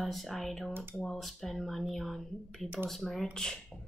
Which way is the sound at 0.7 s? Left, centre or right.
Right.